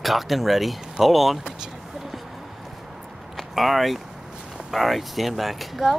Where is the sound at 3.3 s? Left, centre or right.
Centre.